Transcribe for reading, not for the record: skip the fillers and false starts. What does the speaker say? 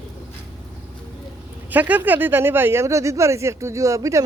সাক্ষাৎকার দিতানি ভাই, আমি রোদিত বাড়াইছি একটু ভিটামিন।